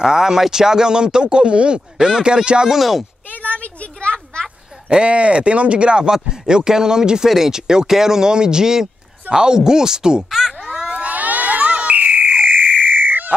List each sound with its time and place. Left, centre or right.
0.0 s speech: centre
2.0 s speech: centre
2.7 s speech: centre
3.3 s a sound: left
4.8 s speech: right
10.3 s a sound: centre
10.9 s crowd: right
12.8 s frog: right